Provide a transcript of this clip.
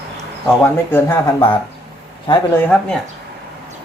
ต่อวันไม่เกิน 5,000 บาท ใช้ไปเลยครับเนี่ย